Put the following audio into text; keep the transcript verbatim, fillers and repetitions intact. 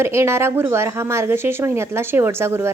तर येणारा गुरुवार हा मार्गशीर्ष महिन्यातला शेवटचा गुरुवार.